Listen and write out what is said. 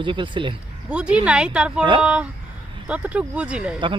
বুঝে ফেলছিলেন? বুঝি নাই, তারপরও ততটুকু বুঝি নাই। তখন।